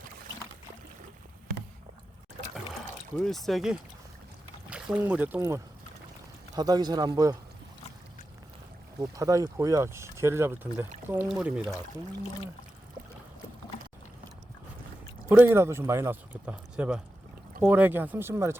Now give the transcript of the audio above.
물색이 똥물이야, 똥물. 바닥이 잘 안 보여. 뭐 바닥이 보여야 게를 잡을 텐데. 똥물입니다. 똥물. 호래기라도 좀 많이 나왔으면 좋겠다. 제발. 호래기 한 30마리.